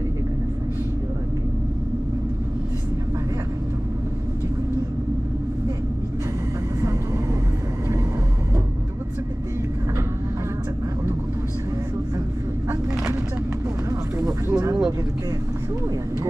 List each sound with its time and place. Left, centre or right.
13.8 s vehicle: right